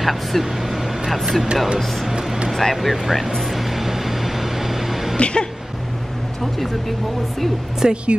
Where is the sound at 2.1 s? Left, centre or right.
Centre.